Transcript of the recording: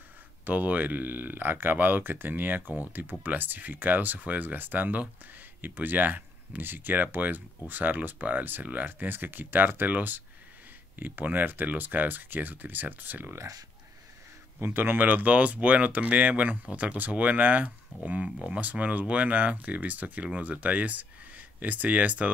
Todo el acabado que tenía como tipo plastificado se fue desgastando y pues ya ni siquiera puedes usarlos para el celular. Tienes que quitártelos y ponértelos cada vez que quieres utilizar tu celular. Punto número 2, bueno también, bueno, otra cosa buena o más o menos buena, que he visto aquí algunos detalles. Este ya ha estado